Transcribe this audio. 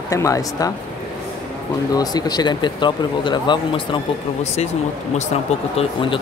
Até mais, tá? Assim que eu chegar em Petrópolis, eu vou gravar, vou mostrar um pouco pra vocês, vou mostrar um pouco onde eu